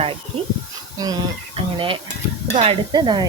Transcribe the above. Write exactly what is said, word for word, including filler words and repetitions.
ആക്കി. അങ്ങനെ അപ്പോൾ അടുത്തതായി.